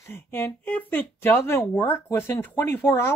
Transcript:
And if it doesn't work within 24